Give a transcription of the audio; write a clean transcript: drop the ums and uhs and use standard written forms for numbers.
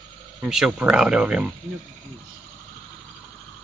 I'm so proud of him. Nookie goose.